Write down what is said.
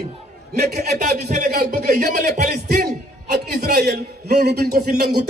Nekk état du Sénégal bëgg a yemale Palestine ak Israël, loolu duñ ko fi nangu.